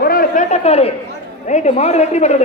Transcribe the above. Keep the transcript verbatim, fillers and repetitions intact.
ஒரு ஆள் பேட்டக்காளி. ரைட்டு, மாடு வெற்றி பெற்றது.